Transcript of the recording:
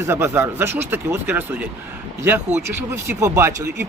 За базар. За що ж таки Оскара судять? Я хочу, щоб ви всі побачили і.